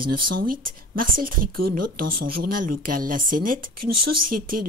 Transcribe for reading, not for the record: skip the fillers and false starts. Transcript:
1908, Marcel Tricot note dans son journal local La Scénette qu'une société de